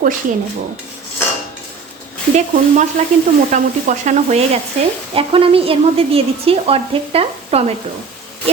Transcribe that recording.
কষিয়ে নেব। দেখুন মশলা কিন্তু মোটামুটি কষানো হয়ে গেছে। এখন আমি এর মধ্যে দিয়ে দিচ্ছি অর্ধেকটা টমেটো।